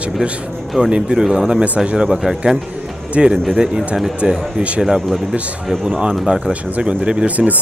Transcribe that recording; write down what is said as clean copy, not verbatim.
Örneğin bir uygulamada mesajlara bakarken diğerinde de internette bir şeyler bulabilir ve bunu anında arkadaşlarınıza gönderebilirsiniz.